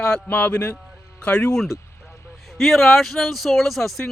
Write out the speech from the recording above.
ആത്മാവിന് കഴിവുണ്ട്. ഈ റാഷണൽ സോള്.